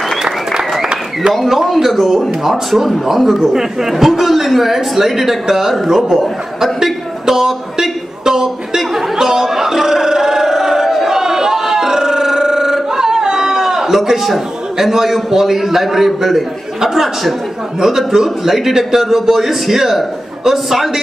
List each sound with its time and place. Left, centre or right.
0.2 s applause: centre
1.3 s a man's voice: centre
6.1 s chuckle: centre
14.3 s a man's voice: centre